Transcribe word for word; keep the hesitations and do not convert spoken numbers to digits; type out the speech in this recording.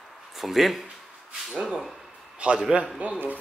Von wem? Selber. Hadi be. Vallahi.